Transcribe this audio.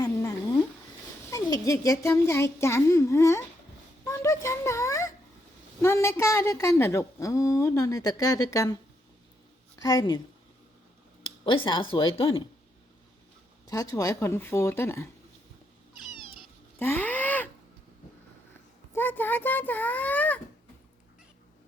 นะ เด็กๆอย่าจำยายจันฮะ นอนด้วยกันนะ นอนในก้าด้วยกันนะลูกเออนอนในตะกร้าด้วยกัน ใครนี่ โอ้ยสาวสวยตัวนี่ สาวสวยคนฟูตัวน่ะ จ้า จ้าจ้าจ้าจ้า